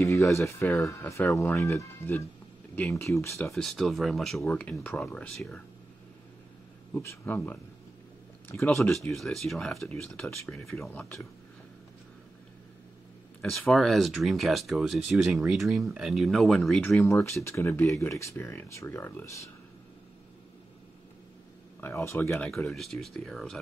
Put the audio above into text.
Give you guys a fair warning that the GameCube stuff is still very much a work in progress here. Oops, wrong button. You can also just use this. You don't have to use the touchscreen if you don't want to. As far as Dreamcast goes, it's using Redream, and you know when Redream works, it's going to be a good experience regardless. I also, again, I could have just used the arrows. I